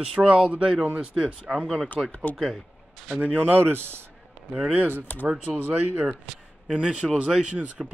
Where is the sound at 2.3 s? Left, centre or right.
Left.